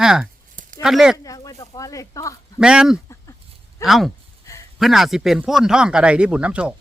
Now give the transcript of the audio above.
คันเลข ยังไว้ต่อคอเลขต่อ แมน เอ้า เพิ่นอาจสิเป็นโพ้นท่องก็ได้ที่บุญน้ำโชค